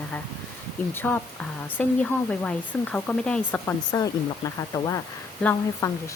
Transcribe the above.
นะคะ อิ่มชอบเส้นยี่ห้อไวๆซึ่งเขาก็ไม่ได้สปอนเซอร์อิ่มหรอกนะคะ แต่ว่าเล่าให้ฟัง